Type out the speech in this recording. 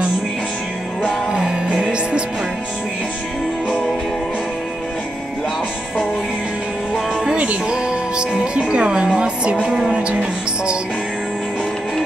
Is this part. Alrighty, just gonna keep going. Let's see, what do we want to do next?